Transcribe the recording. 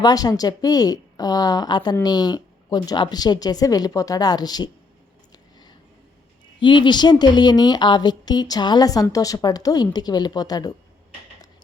శభాష్ అని చెప్పి అతన్ని కొంచెం అప్రిషియేట్ చేసి వెళ్ళిపోతాడు ఆ ఋషి. ఈ విషయం తెలియని ఆ వ్యక్తి చాలా సంతోషపడుతూ ఇంటికి వెళ్ళిపోతాడు.